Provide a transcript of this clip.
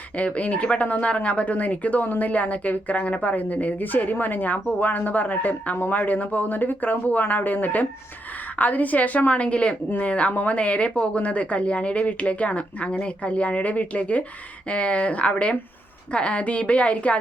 എനിക്ക് പെട്ടെന്നൊന്നും ഇറങ്ങാൻ പറ്റുമെന്ന് എനിക്ക് തോന്നുന്നില്ല എന്നൊക്കെ വിക്രം അങ്ങനെ പറയുന്നുണ്ട്. എനിക്ക് ശരി മോനെ, ഞാൻ പോവാണെന്ന് പറഞ്ഞിട്ട് അമ്മൂമ്മ അവിടെ നിന്ന് പോകുന്നുണ്ട്, വിക്രം പോവാണ് അവിടെ നിന്നിട്ട്. അതിനുശേഷമാണെങ്കിൽ അമ്മൂമ്മ നേരെ പോകുന്നത് കല്യാണിയുടെ വീട്ടിലേക്കാണ്. അങ്ങനെ കല്യാണിയുടെ വീട്ടിലേക്ക് അവിടെ ദീപയായിരിക്കും.